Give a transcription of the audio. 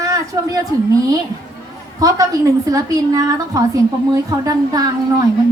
ช่วงที่จะถึงนี้ พบกับอีกหนึ่งศิลปินนะคะ ต้องขอเสียงปรบมือให้เขาดังๆหน่อยวัน